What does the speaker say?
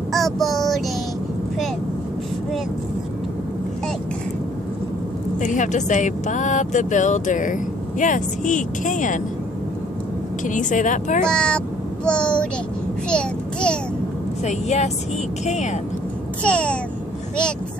A body, Then you have to say, Bob the Builder. Yes, he can. Can you say that part? Bob Builder, 10. Say, yes, he can. 10.